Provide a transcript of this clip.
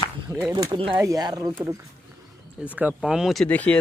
अरे रुकना यार, रुक रुक। इसका पामुच देखिए।